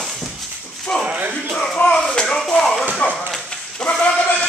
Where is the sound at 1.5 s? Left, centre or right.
Centre.